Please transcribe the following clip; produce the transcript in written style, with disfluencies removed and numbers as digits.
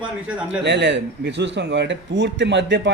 నిషేధం అనలేదు. లేదు లేదు, మీరు చూసుకోండి కావాలంటే పూర్తి మద్యపాన.